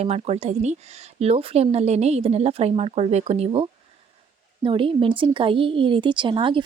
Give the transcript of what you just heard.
ಮಾಡ್ಕೊಳ್ತಾ ಇದ್ದೀನಿ. ಲೋ ಫ್ಲೇಮ್ನಲ್ಲೇ ಇದನ್ನೆಲ್ಲ ಫ್ರೈ ಮಾಡ್ಕೊಳ್ಬೇಕು ನೀವು. ನೋಡಿ, ಮೆಣಸಿನ್ಕಾಯಿ ಈ ರೀತಿ ಚೆನ್ನಾಗಿ.